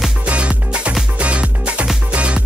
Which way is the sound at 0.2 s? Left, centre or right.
Right.